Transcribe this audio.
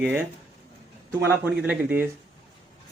तू मला फोन कितीला केलतीस?